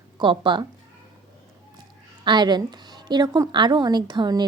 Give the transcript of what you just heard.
Copper, iron, এরকম আরও অনেক ধরনের।